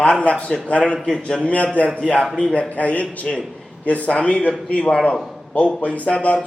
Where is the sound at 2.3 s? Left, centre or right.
Left.